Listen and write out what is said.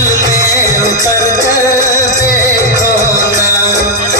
में उतर कर देखो ना।